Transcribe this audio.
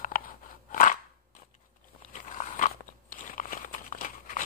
(no speech)